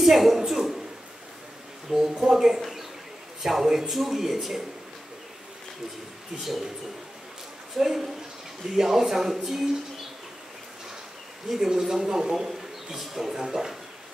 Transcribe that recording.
识分子无看见社会主义的册，就是知识分子。所以李敖常指李登辉总统讲，伊是共产党。